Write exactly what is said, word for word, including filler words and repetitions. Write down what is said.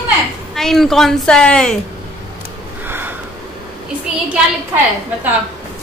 मैं। नाइन कौन सा है? इसके ये क्या लिखा है बता।